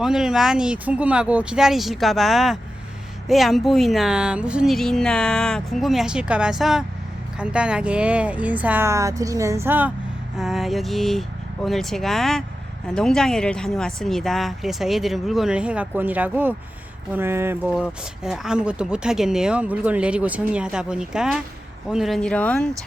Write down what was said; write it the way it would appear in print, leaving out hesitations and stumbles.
오늘 많이 궁금하고 기다리실까봐 왜 안 보이나 무슨 일이 있나 궁금해 하실까 봐서 간단하게 인사드리면서 여기 오늘 제가 농장에를 다녀왔습니다. 그래서 애들은 물건을 해갖고 오니라고 오늘 뭐 아무것도 못 하겠네요. 물건을 내리고 정리하다 보니까 오늘은 이런.